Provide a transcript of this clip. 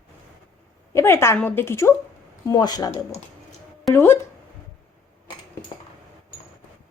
এবারে তার মধ্যে কিছু মশলা দেব, হলুদ।